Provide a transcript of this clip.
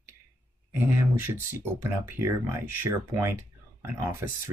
And we should see open up here my SharePoint on Office.